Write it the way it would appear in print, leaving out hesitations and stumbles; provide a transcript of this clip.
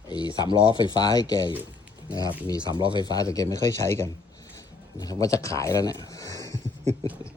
ไอ้สามล้อไฟฟ้าให้แกอยู่นะครับ มีสามล้อไฟฟ้าแต่แกไม่ค่อยใช้กัน นะครับว่าจะขายแล้วเนี่ย